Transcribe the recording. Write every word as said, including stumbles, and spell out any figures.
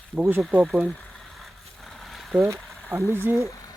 बघू शकतो आपण. तर आम्ही जे.